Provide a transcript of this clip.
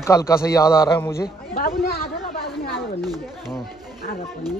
हल्का सा याद आ रहा है मुझे। बाबु ने आयो।